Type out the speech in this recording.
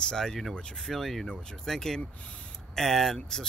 Inside, you know what you're feeling, you know what you're thinking. And so